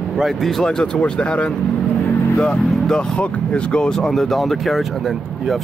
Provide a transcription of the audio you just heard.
Right, these legs are towards the head end. The hook goes under the undercarriage, and then you have